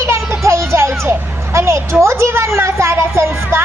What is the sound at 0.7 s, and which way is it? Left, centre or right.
Music, right.